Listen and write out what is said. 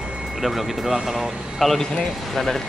Udah bro, gitu doang. Kalau di sini rada.